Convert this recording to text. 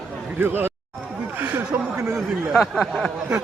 Video করা কিসের সম্মুখীন হয়েছিল?